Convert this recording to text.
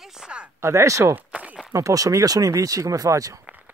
Adesso? Sì. Non posso mica, sono in bici, come faccio?